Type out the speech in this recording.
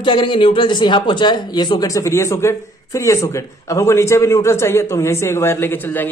क्या करेंगे, न्यूट्रल जैसे यहाँ पहुंचा है ये सॉकेट से, फिर ये सॉकेट, फिर ये सॉकेट। अब हमको नीचे भी न्यूट्रल चाहिए तो हम यहीं से एक वायर लेके चल जाएंगे।